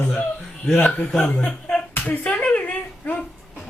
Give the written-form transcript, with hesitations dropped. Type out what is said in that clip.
Bir hakkı kaldı. Sen ne bildin? Yok.